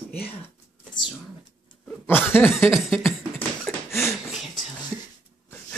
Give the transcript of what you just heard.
Yeah, that's Norman. You can't tell her.